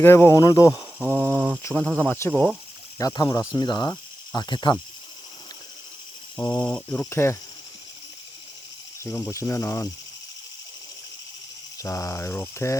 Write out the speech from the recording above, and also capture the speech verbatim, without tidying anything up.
이게 뭐 오늘도 어, 주간 탐사 마치고 야탐을 왔습니다. 아, 개탐. 어, 요렇게 지금 보시면은, 자, 요렇게.